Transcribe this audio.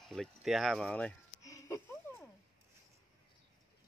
លិចផ្ទះហើយហ្មងនេះ។